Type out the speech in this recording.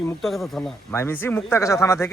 মুক্তাগাছা থানা। ময়মনসিংহ মুক্তাগাছা থানা থেকে।